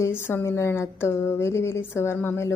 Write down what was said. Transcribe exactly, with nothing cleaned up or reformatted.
જય સ્વામિનારાયણ. તો વહેલી વહેલી સવારમાં અમે.